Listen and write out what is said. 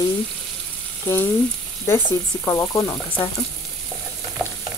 Quem decide se coloca ou não, tá certo?